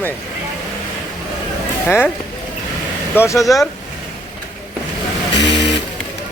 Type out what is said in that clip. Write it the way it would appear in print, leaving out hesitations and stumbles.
হ্যাঁ, 10,000।